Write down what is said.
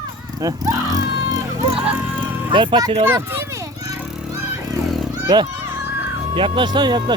Heh. Ver patini oğlum. Ver. Yaklaş lan yaklaş.